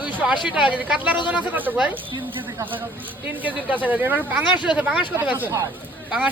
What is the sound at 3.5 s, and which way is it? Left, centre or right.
Speech, right.